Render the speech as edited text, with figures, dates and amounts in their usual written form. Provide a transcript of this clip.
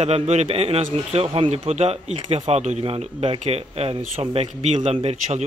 Ben böyle bir announcement'ı Home Depot'da ilk defa duydum yani, belki yani son belki bir yıldan beri çalıyor.